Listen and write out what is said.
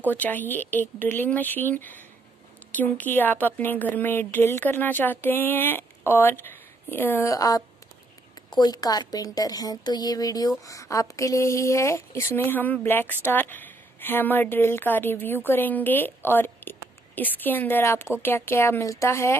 को चाहिए एक ड्रिलिंग मशीन, क्योंकि आप अपने घर में ड्रिल करना चाहते हैं और आप कोई कारपेंटर हैं, तो ये वीडियो आपके लिए ही है। इसमें हम black star hammer drill का रिव्यू करेंगे और इसके अंदर आपको क्या क्या मिलता है।